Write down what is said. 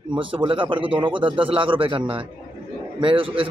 मुझसे बोलेगा अपन को दोनों को 10-10 लाख रुपए करना है। मैं इस।